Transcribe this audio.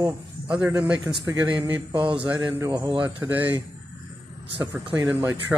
Other than making spaghetti and meatballs, I didn't do a whole lot today, except for cleaning my truck.